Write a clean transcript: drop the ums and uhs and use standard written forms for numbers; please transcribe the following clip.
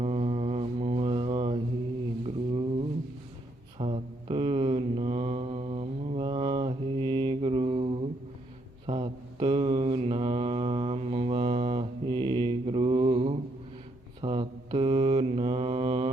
Waheguru, Satnam Waheguru, Satnam Waheguru, Satnam.